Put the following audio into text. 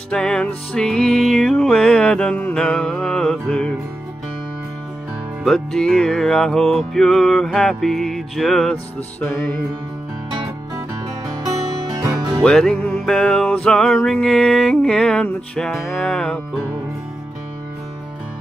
Stand to see you wed another, but dear, I hope you're happy just the same. Wedding bells are ringing in the chapel.